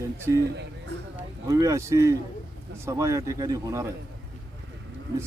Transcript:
यांची भव्य अशी सभा या ठिकाणी होणार आहे. मी.